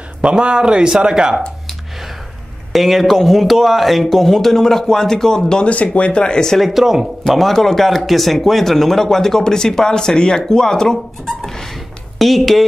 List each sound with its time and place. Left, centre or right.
0.2 s speech: right
2.7 s speech: centre
5.6 s speech: left; by 6.6 s centre
6.6 s speech: centre
7.2 s speech: centre